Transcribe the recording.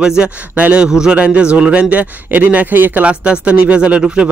ভাজিয়া, নাইলে হুরো রাইন্দে ঝোল রাইন্দে, এডি না খাই একাল আস্তে আস্তে নিভেজালের উপরে।